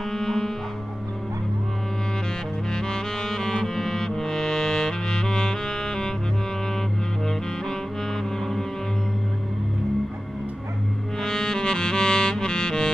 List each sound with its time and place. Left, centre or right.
0.1 s music: centre
2.7 s saxophone: centre
3.6 s music: centre
11.1 s music: centre